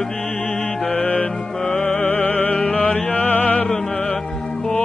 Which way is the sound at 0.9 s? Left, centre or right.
Left.